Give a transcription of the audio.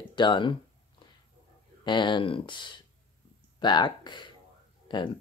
Done. And back. And